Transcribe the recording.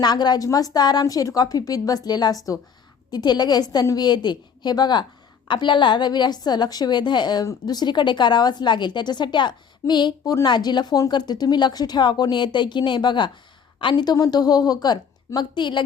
नागराज मस्त आरामशीर कॉफी पीत बसलेला असतो. तिथे लगेच तन्वी येते. हे बघा, आपल्याला रविराजचं लक्षवेध दुसरीकडे करावंच लागेल, त्याच्यासाठी मी पूर्ण आजीला फोन करते, तुम्ही लक्ष ठेवा कोणी येतं आहे की नाही बघा. आणि तो म्हणतो हो हो कर. मग ती.